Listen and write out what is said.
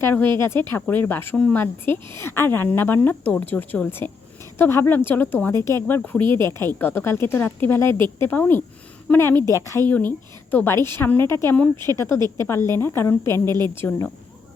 হয়ে গেছে, ঠাকুরের বাসন মাজছে আর রান্নাবান্নার তোড়জোড় চলছে। তো ভাবলাম চলো তোমাদেরকে একবার ঘুরিয়ে দেখাই। গতকালকে তো রাত্রিবেলায় দেখতে পাওনি, মানে আমি দেখাইও নি। তো বাড়ির সামনেটা কেমন সেটা তো দেখতে পারলে না, কারণ প্যান্ডেলের জন্য।